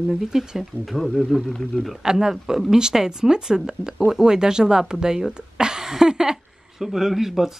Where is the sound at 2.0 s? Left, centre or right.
Centre.